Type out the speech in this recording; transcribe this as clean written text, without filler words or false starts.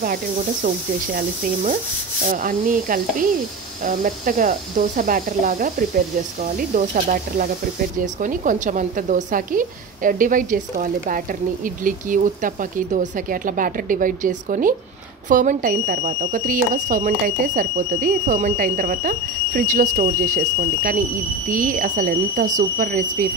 వాటిని కూడా సోక్ చేసేయాలి. సేమ్ అన్నీ కలిపి మెత్తగా దోశ బ్యాటర్ లాగా ప్రిపేర్ చేసుకోవాలి. దోశ బ్యాటర్ లాగా ప్రిపేర్ చేసుకొని కొంచెం అంత దోశకి డివైడ్ చేసుకోవాలి బ్యాటర్ని. ఇడ్లీకి, ఉత్తప్పకి, దోశకి అట్లా బ్యాటర్ డివైడ్ చేసుకొని ఫర్మెంట్ అయిన తర్వాత ఒక 3 అవర్స్ ఫర్మెంట్ అయితే సరిపోతుంది. ఫర్మెంట్ అయిన తర్వాత ఫ్రిడ్జ్లో స్టోర్ చేసేసుకోండి. కానీ ఇది అసలు ఎంత సూపర్ రెసిపీ.